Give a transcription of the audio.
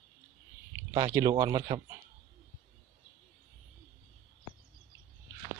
ปลากินลูกอ่อนหมดครับ